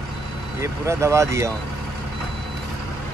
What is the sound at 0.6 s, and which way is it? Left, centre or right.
Speech, centre.